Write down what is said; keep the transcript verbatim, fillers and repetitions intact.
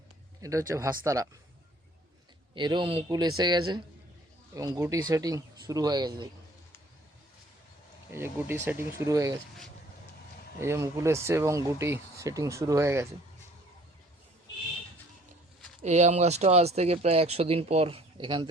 এটা হচ্ছে ভাস্তারা, এরও মুকুল এসে গেছে এবং গুটি সেটিং শুরু হয়ে গেছে। এই যে গুটি সেটিং শুরু হয়ে গেছে, এই যে মুকুল এসছে এবং গুটি সেটিং শুরু হয়ে গেছে। এই আম গাছটাও আজ থেকে প্রায় একশো দিন পর এখান থেকে।